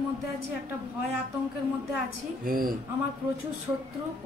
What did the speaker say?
মধ্যে আছি, একটা ভয় আতঙ্কের মধ্যে আছি। আমার প্রচুর শত্রু।